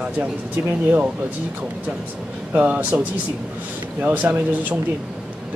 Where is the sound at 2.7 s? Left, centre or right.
Right.